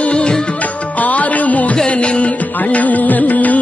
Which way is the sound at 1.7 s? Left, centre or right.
Left.